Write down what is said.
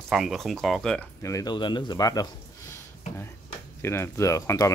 Phòng còn không có cơ, thì lấy đâu ra nước rửa bát đâu. Đấy. Thế là rửa hoàn toàn.